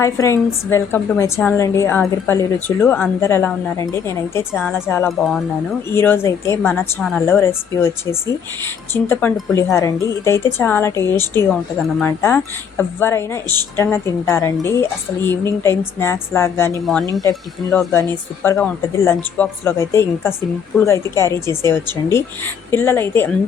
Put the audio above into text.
Hi friends, welcome to my channel అండి, ఆగిరిపల్లి రుచులు. అందరు ఎలా ఉన్నారండి? నేనైతే చాలా చాలా బాగున్నాను. ఈరోజు అయితే మన ఛానల్లో రెసిపీ వచ్చేసి చింతపండు పులిహోర అండి. ఇదైతే చాలా టేస్టీగా ఉంటుంది అన్నమాట. ఎవరైనా ఇష్టంగా తింటారండి. అసలు evening time snacks లాగా కానీ, మార్నింగ్ టైం టిఫిన్లో కానీ సూపర్గా ఉంటుంది. లంచ్ బాక్స్లో అయితే ఇంకా సింపుల్గా అయితే క్యారీ చేసేయచ్చండి. పిల్లలైతే.